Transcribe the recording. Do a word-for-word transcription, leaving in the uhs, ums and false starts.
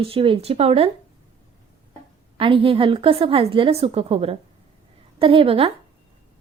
वेलची पावडर आणि हे हलकंसं भाजलेलं सुकं खोबरं. तर हे बघा.